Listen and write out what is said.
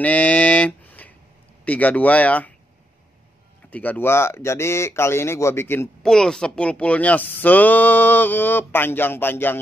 Ini 32 ya. 32. Jadi kali ini gua bikin full sepul-pulnya sepanjang-panjang.